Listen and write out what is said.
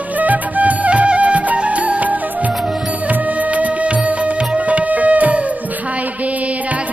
भाई।